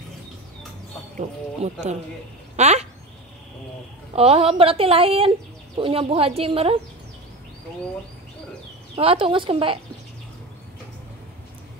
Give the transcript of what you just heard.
Tuh, muter. Hah? Oh, berarti lain. Punya Bu Haji meren. Oh, atuh geus kembe.